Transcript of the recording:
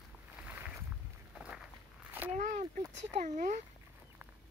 இல்லைன்னா பிச்சுட்டாங்க.